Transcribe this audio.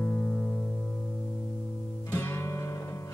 (no speech)